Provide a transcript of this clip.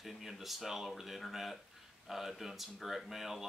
Continuing to sell over the internet, doing some direct mail.